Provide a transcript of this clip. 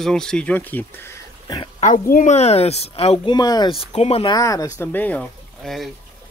Oncidium aqui. Algumas comanaras também, ó.